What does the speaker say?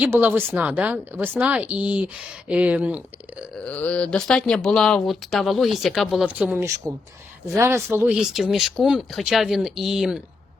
Була весна, да? Весна і достатня була от та вологість, яка була в цьому мішку. Зараз вологість в мішку, хоча він і.